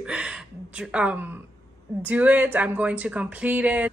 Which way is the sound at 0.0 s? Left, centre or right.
Centre.